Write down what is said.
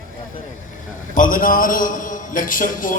16 lakh crore.